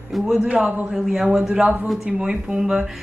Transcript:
Eu adorava o Rei Leão, adorava o Timão e Pumba.